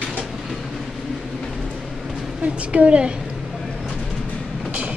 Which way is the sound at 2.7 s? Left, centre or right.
Right.